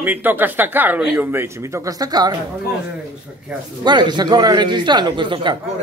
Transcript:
Mi tocca staccarlo io invece, mi tocca staccarlo. Guarda che sta ancora registrando questo cazzo.